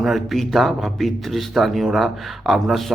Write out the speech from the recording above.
আপনার পিতা বা পিতৃস্থানীয়রা আপনার।